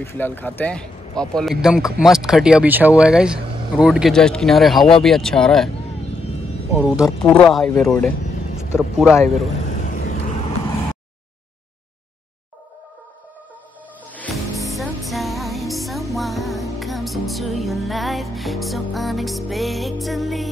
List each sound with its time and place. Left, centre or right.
0.0 s speech: centre
6.7 s speech: centre
9.1 s speech: centre
9.7 s vehicle: left
14.1 s music: centre